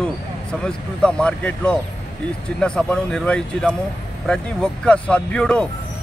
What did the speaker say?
సంస్కృత మార్కెట్లో ఈ చిన్న సభను నిర్వహించినాము. ప్రతి ఒక్క సభ్యుడు